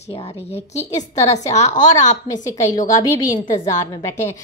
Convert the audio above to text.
आ रही है कि इस तरह से और आप में से कई लोग अभी भी इंतज़ार में बैठे हैं।